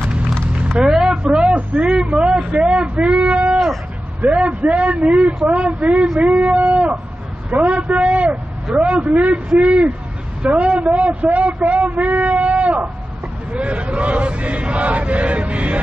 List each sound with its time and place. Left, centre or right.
0.7 s a sound: centre
4.2 s a man's voice: right
6.6 s plucked string instrument: right
7.5 s vehicle: right
8.7 s a man's voice: right
12.3 s a sound: right